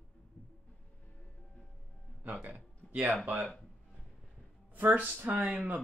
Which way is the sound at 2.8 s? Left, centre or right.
Left.